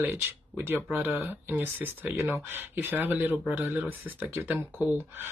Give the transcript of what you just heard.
With your brother and your sister, you know, if you have a little brother, a little sister, give them a call.